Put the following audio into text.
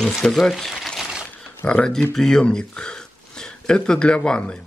Сказать, радиоприемник. Это для ванны.